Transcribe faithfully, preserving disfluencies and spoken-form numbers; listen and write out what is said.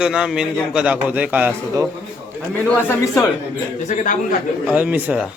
तो ना मेनू तुमका दाखवतोय काय असतो तो. मेनू असा मिसळ, जसं की दाबून खातो. हय, मिसळ.